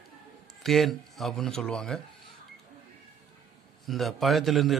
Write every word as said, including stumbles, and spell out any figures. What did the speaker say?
தேன் அப்படின்னு சொல்லுவாங்க. இந்த பழத்திலிருந்து.